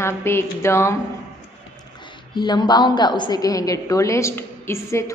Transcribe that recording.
यहाँ पे एकदम लंबा होगा उसे कहेंगे टॉलेस्ट। इससे।